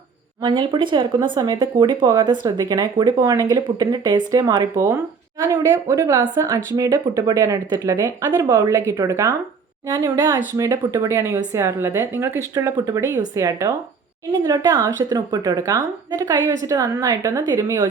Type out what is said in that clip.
മഞ്ഞൾപ്പൊടി ചേർക്കുന്ന സമയത്ത് കൂടി പോകാതെ ശ്രദ്ധിക്കണേ. കൂടി പോവുകയാണെങ്കിൽ പുട്ടിന്റെ ടേസ്റ്റേ മാറിപ്പോവും. ഞാനിവിടെ ഒരു ഗ്ലാസ് അജ്മിയുടെ പുട്ടുപൊടിയാണ് എടുത്തിട്ടുള്ളത്. അതൊരു ബൗളിലേക്ക് ഇട്ട് കൊടുക്കാം. ഞാനിവിടെ അജ്മിയുടെ പുട്ടുപൊടിയാണ് യൂസ് ചെയ്യാറുള്ളത്. നിങ്ങൾക്ക് ഇഷ്ടമുള്ള പുട്ടുപൊടി യൂസ് ചെയ്യാം കേട്ടോ. ഇനി ഇതിലോട്ട് ആവശ്യത്തിന് ഉപ്പിട്ട് കൊടുക്കാം. എന്നിട്ട് കൈ വെച്ചിട്ട് നന്നായിട്ടൊന്ന് തിരുമ്മി.